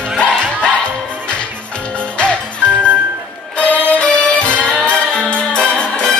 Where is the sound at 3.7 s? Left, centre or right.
Left.